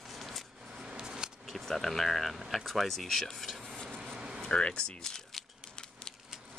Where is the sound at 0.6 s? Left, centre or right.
Centre.